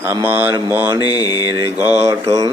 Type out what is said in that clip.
আমার মনের গঠন।